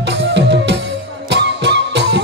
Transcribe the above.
(no speech)